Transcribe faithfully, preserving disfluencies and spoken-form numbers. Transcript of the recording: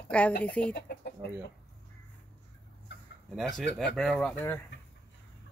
Gravity feed. Oh yeah. And that's it. That barrel right there.